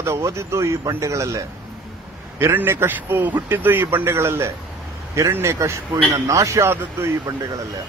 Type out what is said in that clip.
ಓದಿದ್ದು ಈ ಬಂಡೆಗಳಲ್ಲೇ, ಹಿರಣ್ಯಕಶಿಪು ಹುಟ್ಟಿದ್ದು ಈ ಬಂಡೆಗಳಲ್ಲೇ, ಹಿರಣ್ಯಕಶಿಪುವಿನ ನಾಶ ಆದದ್ದು ಈ ಬಂಡೆಗಳಲ್ಲೇ.